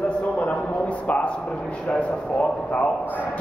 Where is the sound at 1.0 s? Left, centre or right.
Centre.